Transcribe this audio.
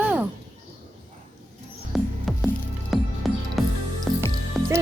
Go.